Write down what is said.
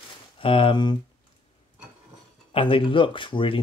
And they looked really